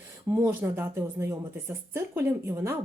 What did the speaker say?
Можна дати ознайомитися з циркулем, і вона